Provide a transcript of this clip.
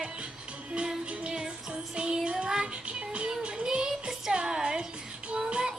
See the light of you beneath the stars. Won't let